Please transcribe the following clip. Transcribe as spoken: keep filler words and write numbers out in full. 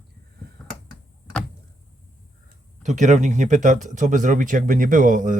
Tu kierownik nie pyta, co by zrobić, jakby nie było.